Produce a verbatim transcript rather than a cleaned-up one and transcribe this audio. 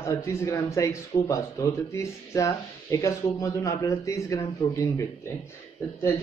तीस ग्रॅमचा एक स्कूप असतो, तर तीसचा एका स्कूपमधून आपल्याला तीस ग्रॅम प्रोटीन भेटते. तर त्याची.